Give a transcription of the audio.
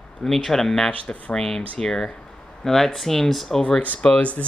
Let me try to match the frames here. Now that seems overexposed. This